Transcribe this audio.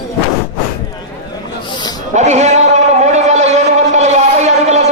15వ రౌండ్ 3750 అడుగుల.